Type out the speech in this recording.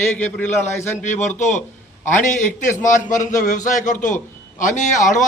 1 एप्रिलला licence fee भरतो आणि 31 मार्चपर्यंत व्यवसाय करतो. आम्ही आडवा.